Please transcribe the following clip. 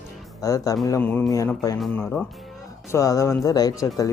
அதாவது தமிழில் முழுமையான பயணம்னு வரும். ஸோ அதை வந்து ரைட் சைடு தள்ளி.